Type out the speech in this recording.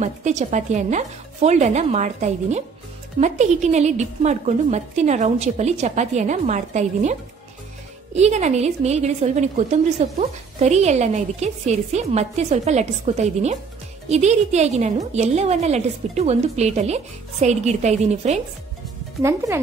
ಮತ್ತೆ ಚಪಾತಿಯನ್ನ ಫೋಲ್ಡನ್ನು ಮಾಡ್ತಾ ಇದ್ದೀನಿ. ಮತ್ತೆ ಹಿಟ್ಟಿನಲ್ಲಿ ಡಿಪ್ ಮಾಡಿಕೊಂಡು ಮತ್ತೆ ನಾನು ರೌಂಡ್ ಶೇಪಲ್ಲಿ ಚಪಾತಿಯನ್ನ ಮಾಡ್ತಾ ಇದ್ದೀನಿ. ಈಗ ನಾನಿಲ್ಲಿ ಮೇಲ್ಗಡೆ ಸ್ವಲ್ಪ ಕೊತ್ತಂಬರಿ ಸೊಪ್ಪು, ಕರಿ ಎಳ್ಳನ್ನು ಇದಕ್ಕೆ ಸೇರಿಸಿ ಮತ್ತೆ ಸ್ವಲ್ಪ ಲಟ್ಟಿಸ್ಕೋತಾ ಇದ್ದೀನಿ. ಇದೇ ರೀತಿಯಾಗಿ ನಾನು ಎಲ್ಲವನ್ನ ಲಟ್ಟಿಸ್ಬಿಟ್ಟು ಒಂದು ಪ್ಲೇಟಲ್ಲಿ ಸೈಡ್ಗೆ ಇಡ್ತಾ ಇದ್ದೀನಿ ಫ್ರೆಂಡ್ಸ್. ನಂತರ.